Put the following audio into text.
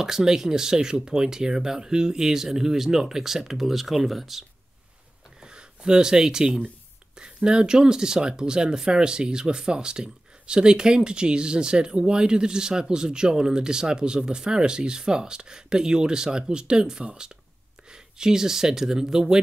Mark's making a social point here about who is and who is not acceptable as converts. Verse 18. Now John's disciples and the Pharisees were fasting. So they came to Jesus and said, "Why do the disciples of John and the disciples of the Pharisees fast, but your disciples don't fast?" Jesus said to them, "The wedding